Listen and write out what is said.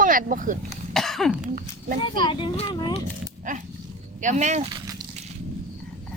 งัดบ่ขึ้น มันติด ดึงให้ไหม เดี๋ยวแม่